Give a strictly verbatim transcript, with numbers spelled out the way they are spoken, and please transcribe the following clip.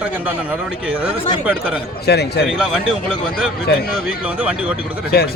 உண்டான நடவடிக்கை, அதாவது ஸ்டெப் எடுத்துறேங்க. சரிங்க சரி. சரிங்களா? வண்டி உங்களுக்கு வந்து வித்தின் வீக்ல வந்து வண்டி ஓட்டி கொடுக்க ரெடி. சரி.